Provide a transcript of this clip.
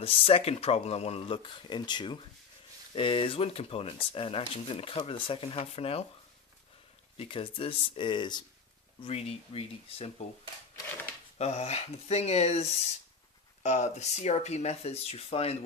The second problem I want to look into is wind components, and actually I'm going to cover the second half for now because this is really, really simple. The thing is, the CRP methods to find